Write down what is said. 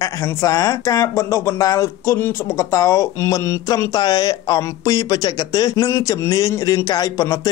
អហិង្សា។ ការបណ្ដុះបណ្ដាលគុនស្បុកតោមិនត្រឹមតែអំពីបច្ចេកទេសនិងជំនាញរាងកាយប៉ុណ្ណោះទេ។